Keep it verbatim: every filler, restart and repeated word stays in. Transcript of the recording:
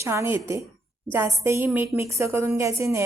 छान येते. जास्तही मीठ मिक्स करून घ्यायचे नाही.